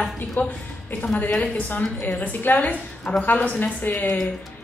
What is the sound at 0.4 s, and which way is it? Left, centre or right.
A woman's voice, left.